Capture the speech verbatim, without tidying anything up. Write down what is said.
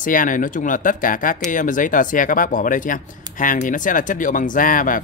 Xe này nói chung là tất cả các cái giấy tờ xe các bác bỏ vào đây cho em. Hàng thì nó sẽ là chất liệu bằng da và.